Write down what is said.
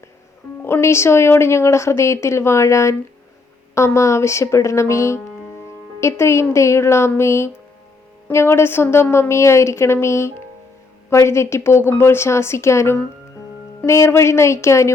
ഉണ്ണീശോയോട് ഞങ്ങളുടെ ഹൃദയത്തിൽ വാഴാൻ അമ്മ ആവശ്യപ്പെടണമേ. എത്രയും ദയുള്ള അമ്മേ, ഞങ്ങളുടെ സ്വന്തം അമ്മയായിരിക്കണമേ. വഴിതെറ്റിപ്പോകുമ്പോൾ ശാസിക്കാനും നേർവഴി നയിക്കാനും.